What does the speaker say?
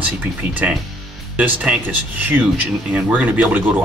CPP tank. This tank is huge, and we're going to be able to go to